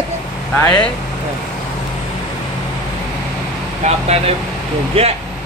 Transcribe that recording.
Kae. Kaptene Jonggek.